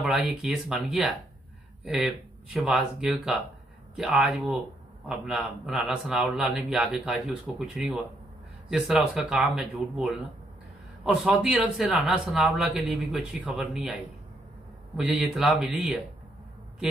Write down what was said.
बड़ा ये केस बन गया है शहबाज गिल का कि आज वो अपना राना सनाउल्लाह ने भी आके कहा जी उसको कुछ नहीं हुआ, जिस तरह उसका काम है झूठ बोलना। और सऊदी अरब से राना सनाउल्लाह के लिए भी कोई अच्छी खबर नहीं आई। मुझे ये इतला मिली है।